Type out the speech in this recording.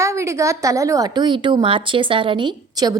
హడావిడిగా తలలు అటు ఇటు మార్చేశారని చెబుతున్నారు.